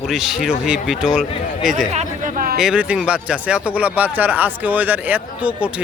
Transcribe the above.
Puri, Sirohi, beetle, এই যে everything বাচ্চা আছে। এতগুলো বাচ্চার আজকে ওয়েদার এত কঠিন।